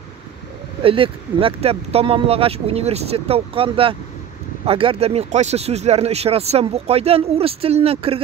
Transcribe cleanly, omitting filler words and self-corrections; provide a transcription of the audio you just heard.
Элек мәктәп тамамлагач, университетта укыганда, әгәр дә мин кайсы сүзләрне очратсам, бу кайдан урыс теленнән кергән?